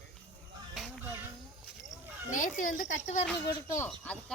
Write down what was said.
நேற்று வந்து கட்டு வரலி போட்டுட்டோம். அதுக்கு.